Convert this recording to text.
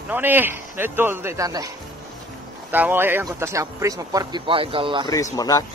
No niin, nyt tultiin tänne. Tää me ollaan ihan kohta siinä Prisman parkkipaikalla. Prisma.